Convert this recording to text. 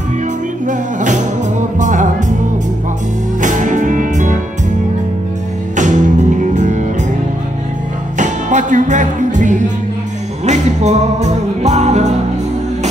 You're in love, I know. But you rescued me, reaching for the bottom.